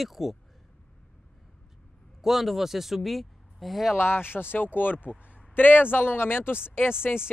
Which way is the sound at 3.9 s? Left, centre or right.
Left.